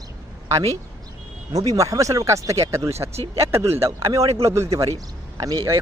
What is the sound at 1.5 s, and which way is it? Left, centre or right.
Speech, right.